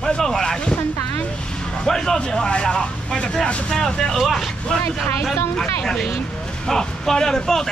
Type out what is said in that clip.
我讲过来。我讲一个来啦吼，我就这样，这这蚵仔。在台中太平。好，大了的布。